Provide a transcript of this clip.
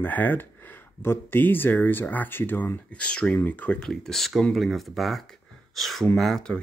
The head, but these areas are actually done extremely quickly. The scumbling of the back, sfumato